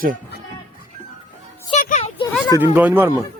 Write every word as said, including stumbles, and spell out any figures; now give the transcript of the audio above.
Şaka. İstediğin bir oyun var mı?